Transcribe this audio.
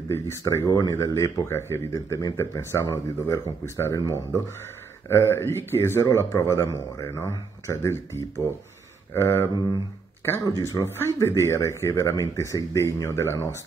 Degli stregoni dell'epoca che evidentemente pensavano di dover conquistare il mondo, gli chiesero la prova d'amore, no? Cioè del tipo, caro Gismano, fai vedere che veramente sei degno della nostra